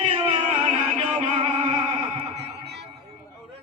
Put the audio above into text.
લાગ્યો.